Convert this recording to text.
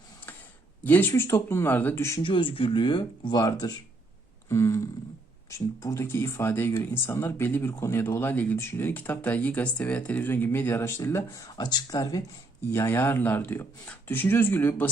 Gelişmiş toplumlarda düşünce özgürlüğü vardır. Şimdi buradaki ifadeye göre insanlar belli bir konuya da olayla ilgili düşüncelerini kitap, dergi, gazete veya televizyon gibi medya araçlarıyla açıklar ve yayarlar diyor. Düşünce özgürlüğü.